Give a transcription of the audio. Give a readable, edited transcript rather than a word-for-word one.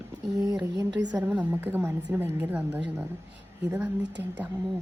ഈ re entries വരുമ്പോൾ നമുക്കൊക്കെ മനസ്സിന് ഭയങ്കര സന്തോഷം തോന്നും. ഇത് വന്നിട്ട് എന്റെ അമ്മോ.